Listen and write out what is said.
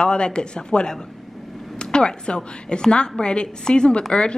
All that good stuff, whatever. All right, so it's not breaded, seasoned with herbs